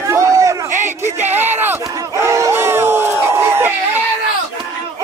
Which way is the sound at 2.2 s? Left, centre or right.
Right.